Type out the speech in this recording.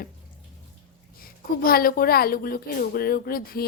খুব ভালো করে আলুগুলোকে রগড়ে রগড়ে ধুয়ে।